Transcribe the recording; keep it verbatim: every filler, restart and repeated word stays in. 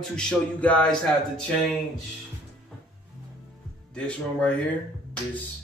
To show you guys how to change this room right here, this.